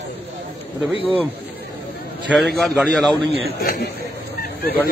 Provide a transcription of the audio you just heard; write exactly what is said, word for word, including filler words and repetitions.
अरे भाई वो छह बजे के बाद गाड़ी अलाउ नहीं है, तो गाड़ी।